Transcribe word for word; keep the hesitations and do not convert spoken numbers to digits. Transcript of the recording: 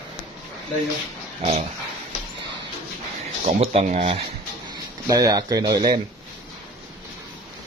Đây không? À, có một tầng, đây là cơi nới lên.